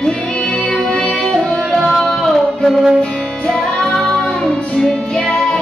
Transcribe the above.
We will all go down together.